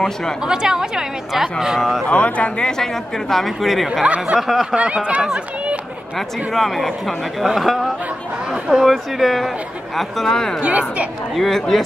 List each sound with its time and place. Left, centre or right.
0.0 s speech: centre
0.4 s a woman's voice: centre
2.0 s speech: left
2.8 s speech: centre
4.0 s speech: right
4.4 s speech: centre
4.6 s speech: right
6.1 s speech: centre
10.6 s speech: right
11.3 s speech: centre